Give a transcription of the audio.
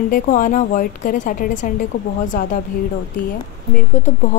Sunday को आना avoid करें, सैटरडे संडे को बहुत ज़्यादा भीड़ होती है। मेरे को तो बहुत।